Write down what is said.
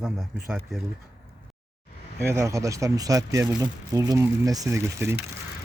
Da müsait bir yer bulup. Evet arkadaşlar, müsait bir yer buldum. Bulduğum ürünleri size de göstereyim.